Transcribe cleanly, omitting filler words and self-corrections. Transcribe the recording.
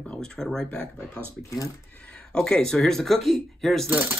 I always try to write back if I possibly can. Okay, so here's the cookie. Here's the